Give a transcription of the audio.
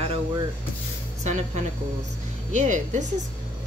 Shadow work. Ten of Pentacles. Yeah, this is.